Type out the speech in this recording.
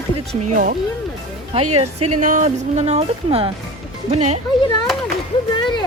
Piliç mi? Yok. Değil mi bu? Hayır. Selina, biz bundan aldık mı? Bu ne? Hayır, almadık. Bu böyle.